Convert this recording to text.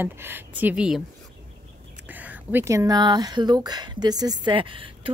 TV. We can look, this is the